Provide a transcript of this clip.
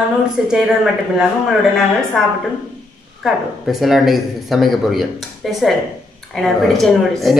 Noodles செய்கிறது மட்டும் இல்லாமல் உங்களோட நாங்கள் சாப்பிட்டும் காட்டுவோம். ஸ்பெஷலாக இன்றைக்கு சமைக்க போறீங்க? ஸ்பெஷல் எனக்கு பிடிச்ச நூடுல்ஸ்.